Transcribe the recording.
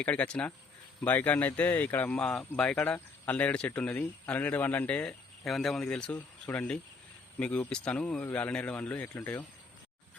ఇక్కడికి వచ్చిన బాయికాడనైతే ఇక్కడ మా బాయికాడ అల్లనేరేడు చెట్టు ఉన్నది. అల్లనేరేడు పండ్లు అంటే ఎంతమందికి తెలుసు? చూడండి, మీకు చూపిస్తాను అల్లనేరేడు పండ్లు ఎట్లుంటాయో.